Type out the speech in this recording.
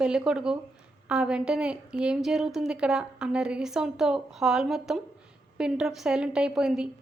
పెళ్ళికొడుకు ఆ వెంటనే ఏం జరుగుతుంది ఇక్కడ అన్న రీసౌండ్తో హాల్ మొత్తం pin drop silent అయిపోయింది.